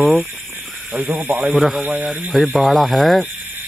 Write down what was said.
पूरा भाई बाड़ा है।